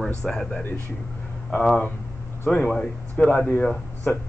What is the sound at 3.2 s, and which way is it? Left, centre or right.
Speech, left.